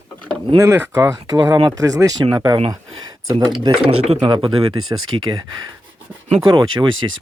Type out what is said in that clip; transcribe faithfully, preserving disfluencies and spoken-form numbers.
Нелегка, кілограма три з лишнім, напевно. Це десь, може, тут треба подивитися, скільки. Ну, коротше, ось є.